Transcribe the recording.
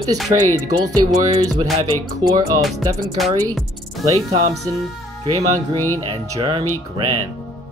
With this trade, the Golden State Warriors would have a core of Stephen Curry, Klay Thompson, Draymond Green, and Jerami Grant.